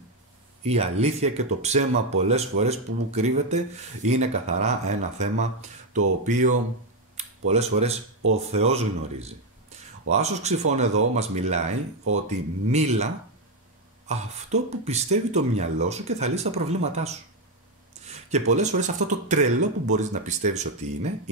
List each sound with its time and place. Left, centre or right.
0.7 s speech: centre
11.7 s speech: right
12.7 s speech: centre